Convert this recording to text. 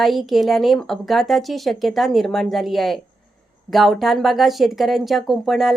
केल्याने अपघाताची शक्यता निर्माण झाली आहे. गावठाण भागात शेतकऱ्यांच्या कुंपणाला.